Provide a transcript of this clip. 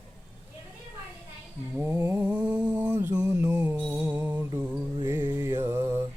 ಮೋಜು ನೋಡುವೆಯ.